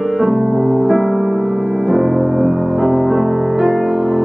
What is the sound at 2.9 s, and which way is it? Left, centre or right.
Music, centre.